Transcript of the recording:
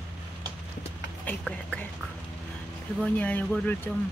아이고 아이고 아이고. 베고니아 요거를 좀.